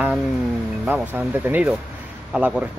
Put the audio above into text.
Han detenido a la corresponsal.